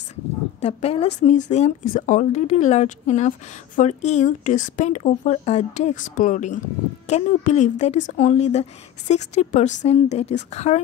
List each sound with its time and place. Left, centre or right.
0.6 s a woman's voice: left